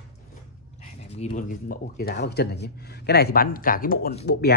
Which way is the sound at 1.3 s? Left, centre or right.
Left.